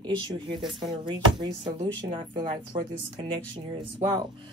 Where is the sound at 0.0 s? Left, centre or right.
Centre.